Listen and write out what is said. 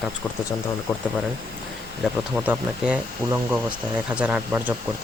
কাজ করতে চান তাহলে করতে পারেন। এটা প্রথমত আপনাকে উলঙ্গ অবস্থায় 1008 বার জপ করতে।